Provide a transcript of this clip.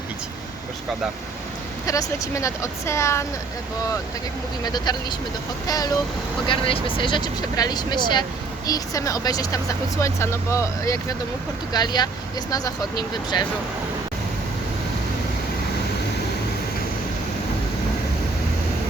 Pić, bo szkoda. Teraz lecimy nad ocean, bo tak jak mówimy, dotarliśmy do hotelu, ogarnęliśmy sobie rzeczy, przebraliśmy się i chcemy obejrzeć tam zachód słońca, no bo jak wiadomo, Portugalia jest na zachodnim wybrzeżu.